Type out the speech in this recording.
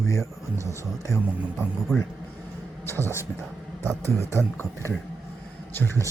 위에 얹어서 데워 먹는 방법을 찾았습니다. 따뜻한 커피를 즐길.